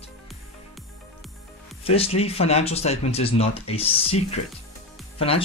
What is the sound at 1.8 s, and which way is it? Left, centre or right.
Speech, centre.